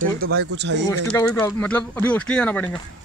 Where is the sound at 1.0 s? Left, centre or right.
Centre.